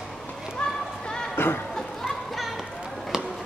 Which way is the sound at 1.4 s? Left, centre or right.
Left.